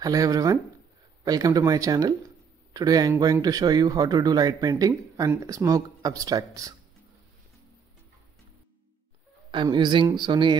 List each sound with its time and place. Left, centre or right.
0.0 s speech: centre
9.5 s speech: centre